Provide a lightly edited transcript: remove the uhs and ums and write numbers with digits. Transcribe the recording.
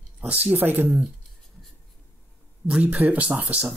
I'll see if I can repurpose that for something.